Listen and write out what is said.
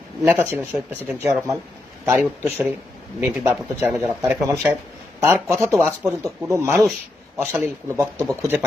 নেতা ছিলেন শহীদ প্রেসিডেন্ট জিয়াউর রহমান, তারই উত্তরসূরি বিএনপির ভারপ্রাপ্ত চেয়ারম্যান জনাব তারেক রহমান সাহেব। তার কথা তো আজ পর্যন্ত কোনো মানুষ অশালীন কোনো বক্তব্য খুঁজে পায়।